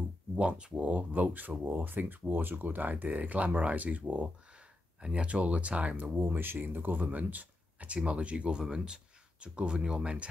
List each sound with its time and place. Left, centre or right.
0.4 s speech: right
6.1 s speech: right